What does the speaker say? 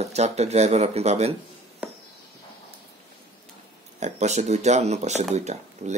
চারটা ড্রাইভার আপনি পাবেন, এক পাশে দুইটা, অন্য পাশে দুইটা।